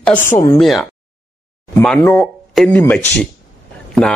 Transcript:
Som me a, ma no nni m'akyi, na.